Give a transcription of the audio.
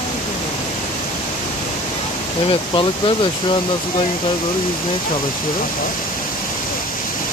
Evet, balıklar da şu anda sudan yukarı doğru yüzmeye çalışıyorlar.